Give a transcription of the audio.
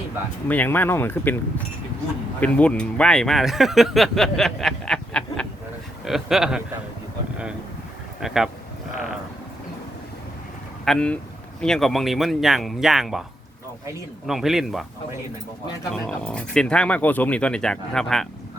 บาท ไม่อย่างมากเนาะมันคือเป็น เป็นวุ่น เป็นวุ่นไหวมาก เออนะครับ อันอิหยังก็บางนี้มันย่างย่างบ่ น้องไพลิน น้องไพลินบ่ น้องไพลินเป็นบ่ แม่นครับ อ๋อ แม่นครับ เส้นทางมาโกสมนี่ตอนนี้จากท่าพระ